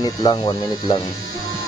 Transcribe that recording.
Minute lang, 1 minute lang.